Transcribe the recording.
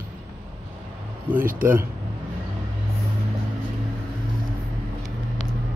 Ahí está.